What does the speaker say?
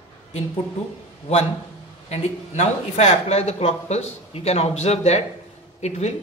input to 1, and now if I apply the clock pulse, you can observe that it will